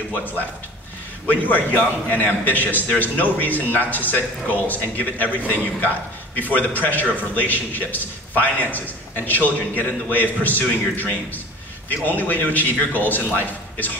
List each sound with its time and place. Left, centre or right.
0.1 s a man's voice: left